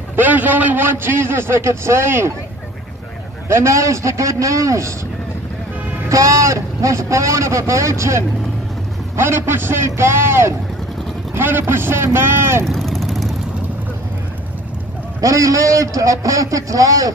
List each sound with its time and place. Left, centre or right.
0.1 s a man's voice: right
3.4 s a man's voice: right
6.0 s a man's voice: right
9.1 s a man's voice: right
12.6 s vehicle: centre
15.1 s a man's voice: right